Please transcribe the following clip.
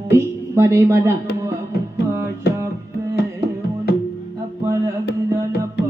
Badai badak. Apalagi dan apa.